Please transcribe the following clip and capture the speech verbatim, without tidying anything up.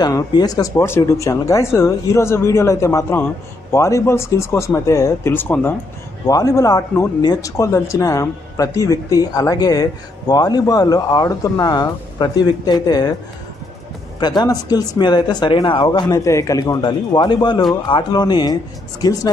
Channel P S K sports YouTube channel. Guys, ఈరోజు వీడియోలో అయితే మాత్రం వాలీబాల్ స్కిల్స్ కోసం అయితే తెలుసుకుందాం. వాలీబాల్ ఆటను నేర్చుకోదలిచిన ప్రతి వ్యక్తి, అలాగే వాలీబాల్ ఆడుతున్న ప్రతి వ్యక్తి అయితే ప్రధాన స్కిల్స్ మీద అయితే సరైన అవగాహన అయితే కలిగి ఉండాలి. Volleyball ఆటలోని skills.